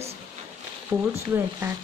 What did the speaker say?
Boats were packed.